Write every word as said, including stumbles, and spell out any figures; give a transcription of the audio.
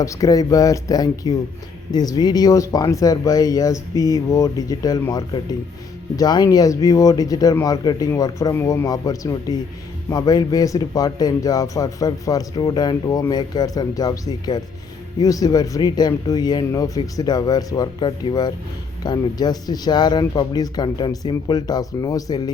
Subscribers, thank you. This video sponsored by S B O Digital Marketing. Join S B O Digital Marketing, work from home opportunity, mobile based part-time job, perfect for student, homemakers and job seekers. Use your free time to earn, no fixed hours, work at your can just share and publish content, simple task, no selling.